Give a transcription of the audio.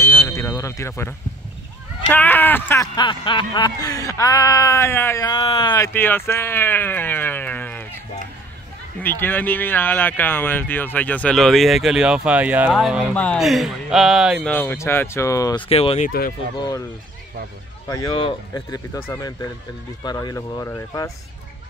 El tirador al tira afuera. Ay, ay, ay, tío Sech. Ni quiere ni mirar a la cámara el tío Sech. Yo se lo dije que le iba a fallar. Ay, mi madre. Ay, no, muchachos. Qué bonito es el fútbol. Falló estrepitosamente el disparo ahí los jugadores de FAS.